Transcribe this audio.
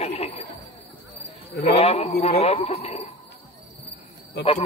राम गुरुभक्त थे। अपने।